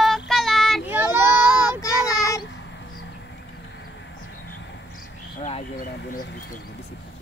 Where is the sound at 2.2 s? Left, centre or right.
Centre.